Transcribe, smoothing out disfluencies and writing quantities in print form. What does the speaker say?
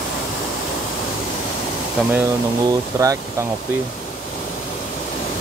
Sambil nunggu strike kita ngopi.